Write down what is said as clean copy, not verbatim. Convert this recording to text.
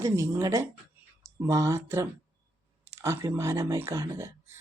അത് നിങ്ങളുടെ മാത്രം അഭിമാനമായി കാണുക.